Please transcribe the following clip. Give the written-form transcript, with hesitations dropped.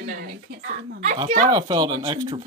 I thought I felt an extra.